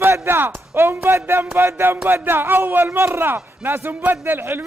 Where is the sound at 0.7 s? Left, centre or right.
Right.